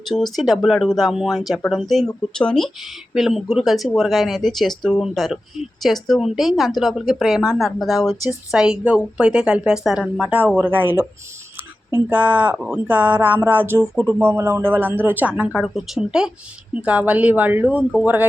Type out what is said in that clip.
చూసి డబ్బులు అడుగుదాము అని చెప్పడంతో ఇంక కూర్చొని వీళ్ళు ముగ్గురు కలిసి ఊరగాయనైతే చేస్తూ ఉంటారు. చేస్తూ ఉంటే ఇంక అంతలోపలికి ప్రేమ, నర్మదా వచ్చి సైగ్గా ఉప్పు అయితే కలిపేస్తారనమాట ఆ ఊరగాయలో. ఇంకా ఇంకా రామరాజు కుటుంబంలో ఉండే వాళ్ళందరూ వచ్చి అన్నం కాడ కూర్చుంటే ఇంకా వల్లి వాళ్ళు ఇంకా ఊరగాయ.